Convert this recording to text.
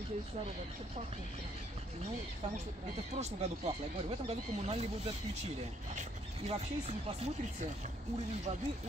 Здесь жару вообще пахнет. Ну, потому что это в прошлом году пахло. Я говорю, в этом году коммунальные воды отключили. И вообще, если вы посмотрите, уровень воды.